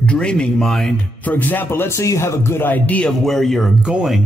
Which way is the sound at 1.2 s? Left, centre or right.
Left.